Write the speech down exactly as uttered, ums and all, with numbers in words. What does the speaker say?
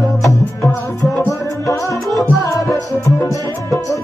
मुबारक तुम्हें।